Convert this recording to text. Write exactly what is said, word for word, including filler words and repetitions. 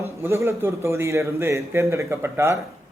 முதுகுளத்தூர் தொகுதியிலிருந்து தேர்ந்தெடுக்கப்பட்டார்.